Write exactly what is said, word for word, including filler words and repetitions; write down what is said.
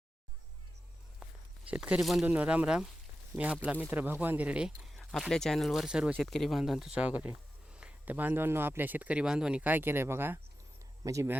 शेतकरी बंधूंनो, राम राम. मी आपला मित्र भगवान धिरडे. आपल्या चॅनलवर सर्व शेतकरी बांधवांचं स्वागत आहे. तर बांधवांनो, आपल्या शेतकरी बांधवांनी काय केलं आहे बघा, म्हणजे.